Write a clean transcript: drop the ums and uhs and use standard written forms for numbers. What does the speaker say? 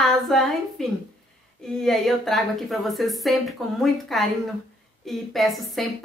Casa, enfim. E aí eu trago aqui para vocês sempre com muito carinho e peço sempre.